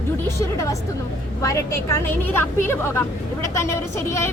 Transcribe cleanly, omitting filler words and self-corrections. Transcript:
ജുഡീഷ്യറിയുടെ വശത്തുനിന്നും വരട്ടെ. കാരണം ഇനി ഇത് അപ്പീൽ പോകാം. ഇവിടെ തന്നെ ഒരു ശരിയായ.